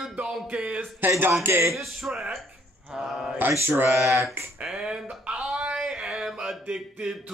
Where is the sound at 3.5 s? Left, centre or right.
Right.